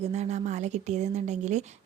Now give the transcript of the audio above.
നിന്നാണ് ആ മാല കിട്ടിയതെന്നുണ്ടെങ്കിൽ.